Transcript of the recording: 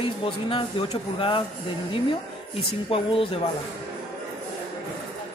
Bocinas de 8 pulgadas de neodimio y 5 agudos de bala.